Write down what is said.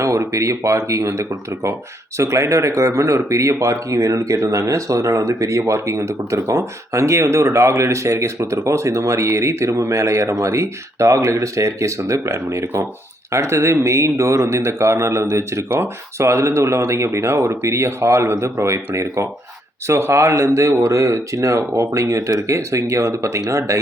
ஒரு பெரிய பார்க்கிங் வந்து கொடுத்துருக்கோம். ஸோ கிளைண்டோட ரெக்குயர்மெண்ட் ஒரு பெரிய பார்க்கிங் வேணும்னு கேட்டிருந்தாங்க. ஸோ அதனால் வந்து பெரிய பார்க்கிங் வந்து கொடுத்துருக்கோம். அங்கேயே வந்து ஒரு talk leg stair case கொடுத்துருக்கோம். ஸோ இந்த மாதிரி ஏறி திரும்ப மேலே ஏற மாதிரி talk leg stair case வந்து பிளான் பண்ணியிருக்கோம். அடுத்தது மெயின் டோர் வந்து இந்த கார்னரில் வந்து வச்சுருக்கோம். ஸோ அதுலேருந்து உள்ளே வந்தீங்க அப்படின்னா ஒரு பெரிய ஹால் வந்து ப்ரொவைட் பண்ணியிருக்கோம். ஸோ ஹால்லேருந்து ஒரு சின்ன ஓப்பனிங் இருக்குது. ஸோ இங்கே வந்து பார்த்திங்கன்னா.